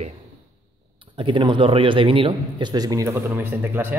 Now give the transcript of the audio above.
Aquí tenemos dos rollos de vinilo. Esto es vinilo fotoluminiscente clase